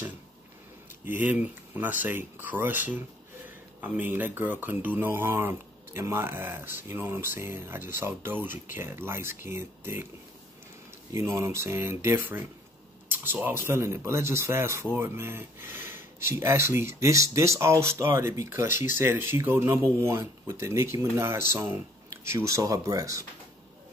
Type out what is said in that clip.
You hear me? When I say crushing, I mean that girl couldn't do no harm in my eyes. You know what I'm saying? I just saw Doja Cat, light skin, thick. You know what I'm saying? Different. So I was feeling it. But let's just fast forward, man. She actually, this all started because she said if she go number one with the Nicki Minaj song, she will sew her breasts.